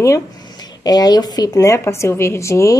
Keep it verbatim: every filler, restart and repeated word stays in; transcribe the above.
É, aí eu fiz, né, passei o verdinho.